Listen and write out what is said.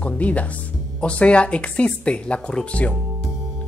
Escondidas. O sea, existe la corrupción.